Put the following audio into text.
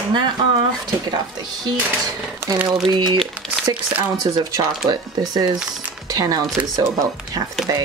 Turn that off, take it off the heat, and it'll be 6 ounces of chocolate. This is 10 ounces, so about half the bag.